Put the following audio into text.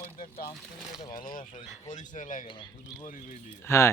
একটা আন্তরিক একটা ভালোবাসা হয়েছে, পরিচয় লাগে না, শুধু বড়ি বেলিয়ে। হ্যাঁ।